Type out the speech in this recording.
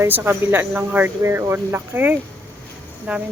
Sa kabila ng hardware, oh, ang laki. Ang dami.